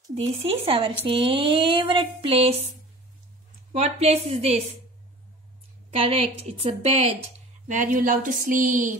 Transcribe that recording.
This is our favorite place. What place is this? Correct, it's a bed where you love to sleep.